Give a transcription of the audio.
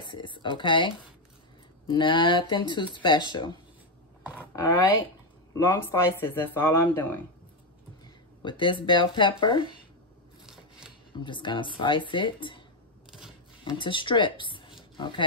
Okay? Nothing too special. All right? Long slices, that's all I'm doing. With this bell pepper, I'm just gonna slice it into strips, okay?